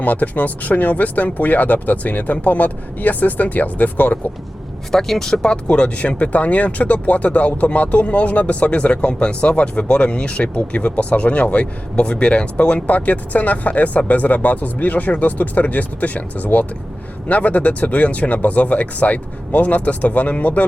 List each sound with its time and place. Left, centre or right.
0.0 s speech: left
4.9 s speech: centre; by 20.7 s left